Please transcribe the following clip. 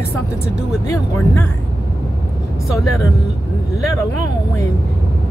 Something to do with them or not. So let alone when